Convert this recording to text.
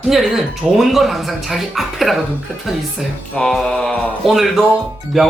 진열이는 좋은 걸 항상 자기 앞에다가 둔 패턴이 있어요. 아. 오늘도.